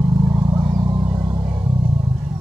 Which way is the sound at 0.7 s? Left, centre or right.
Right.